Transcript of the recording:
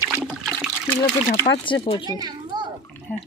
এগুলো তো ঝাপাচ্ছে প্রচুর। হ্যাঁ।